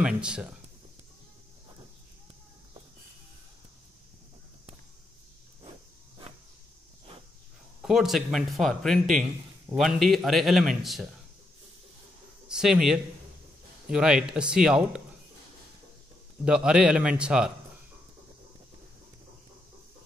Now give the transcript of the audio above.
Elements. Code segment for printing 1D array elements. Same here, you write a cout, the array elements are.